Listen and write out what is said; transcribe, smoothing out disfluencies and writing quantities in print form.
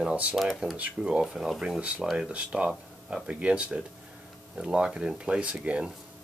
And I'll slacken the screw off, and I'll bring the stop up against it and lock it in place again.